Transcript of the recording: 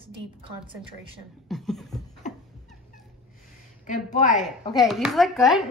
Deep concentration. Good boy. Okay, these look good.